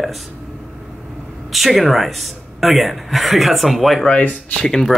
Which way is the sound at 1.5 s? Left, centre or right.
Centre.